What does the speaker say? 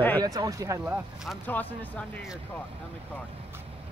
Hey, that's all she had left. I'm tossing this under your car, on the car.